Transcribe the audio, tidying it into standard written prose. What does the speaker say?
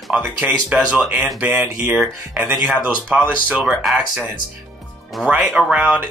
on the case, bezel, and band here. And then you have those polished silver accents right around